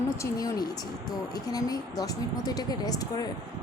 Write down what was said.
চিনিও নিয়েছি। তো এখানে আমি 10 মিনিট মতো এটাকে রেস্ট করে।